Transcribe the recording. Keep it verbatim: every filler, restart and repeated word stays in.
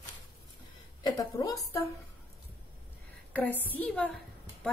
Это просто красиво.